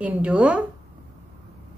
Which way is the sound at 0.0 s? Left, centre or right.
Centre.